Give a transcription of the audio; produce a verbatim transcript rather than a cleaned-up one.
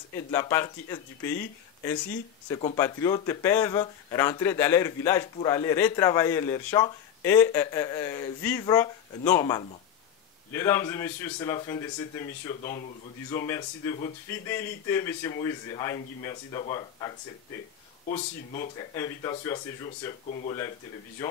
Et de la partie est du pays. Ainsi, ses compatriotes peuvent rentrer dans leur village pour aller retravailler leurs champs et euh, euh, vivre normalement. Mesdames et messieurs, c'est la fin de cette émission dont nous vous disons merci de votre fidélité, monsieur Moïse Hangi. Merci d'avoir accepté aussi notre invitation à ce jour sur Congo Live Télévision.